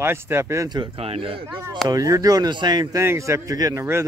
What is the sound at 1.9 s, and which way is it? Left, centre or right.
Speech, right.